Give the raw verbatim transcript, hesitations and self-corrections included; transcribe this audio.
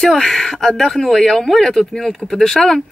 Все, отдохнула я у моря, тут минутку подышала.